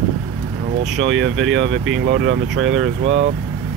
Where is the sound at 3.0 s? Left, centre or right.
Right.